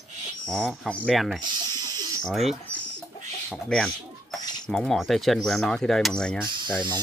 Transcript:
Đó, họng đen này. Đấy, họng đen. Móng mỏ tay chân của em nó thì đây mọi người nhá. Đây móng.